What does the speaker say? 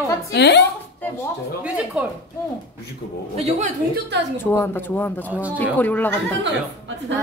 같이 에? 뭐 하고 싶대, 뭐 하고 싶대. 뮤지컬. 어. 뮤지컬 뭐? 요번에 동키호테 하신 거 좋아한다, 좋아한다, 좋아한다. 진짜요? 입꼬리 올라간다. 아, 진짜요?